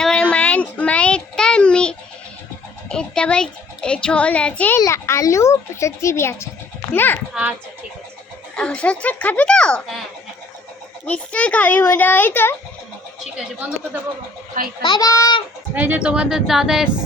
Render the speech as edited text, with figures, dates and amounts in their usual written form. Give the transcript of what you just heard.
তারপরে মায়েরটা তারপরে ঝোল আছে, আলু সবজি আছে না? আচ্ছা, ঠিক আছে। সবজি খাবি তো? হ্যাঁ। নিশ্চয়ই খাবি মনে হয় তো। ঠিক আছে, বন্ধ করে দেবো। খাই। Bye bye. এই যে তোমাদের দাদা এসছে।